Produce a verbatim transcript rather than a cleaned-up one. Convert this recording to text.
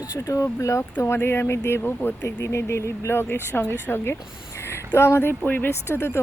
ছোটো ব্লগ তোমাদের আমি দেবো প্রত্যেক দিনে ডেলি ব্লগের সঙ্গে সঙ্গে। তো আমাদের পরিবেশটা তো।